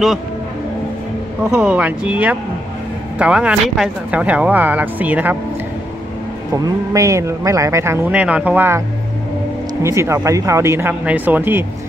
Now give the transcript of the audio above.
ดู โอ้โหหวานเจี๊ยบ กะว่างานนี้ไปแถวแถวหลักสี่นะครับ ผมไม่ไหลไปทางนู้นแน่นอนเพราะว่า มีสิทธิ์ออกไปวิภาวดีนะครับ ในโซนที่